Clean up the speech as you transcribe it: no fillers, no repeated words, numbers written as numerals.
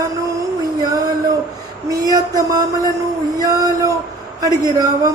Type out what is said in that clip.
ఉయ్యాలో, మీ అత్త మామలను ఉయ్యాలో అడిగి.